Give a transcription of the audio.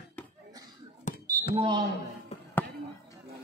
2 all.